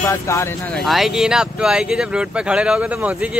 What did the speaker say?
पास car है ना guys. आएगी ना अब तो आएगी, जब रोड पर खड़े रहोगे तो मौसी की।